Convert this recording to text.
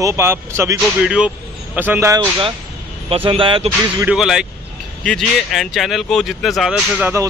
Hope आप सभी को वीडियो पसंद आया होगा। पसंद आया तो प्लीज़ वीडियो को लाइक कीजिए एंड चैनल को जितने ज़्यादा से ज़्यादा हो।